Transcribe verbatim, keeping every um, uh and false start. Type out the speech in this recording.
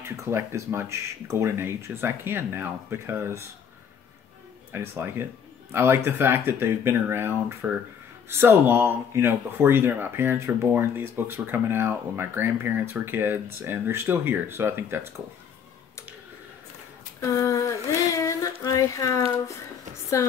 To collect as much Golden Age as I can now because I just like it. I like the fact that they've been around for so long. You know, before either of my parents were born, these books were coming out when my grandparents were kids, and they're still here. So I think that's cool. Uh, then I have some.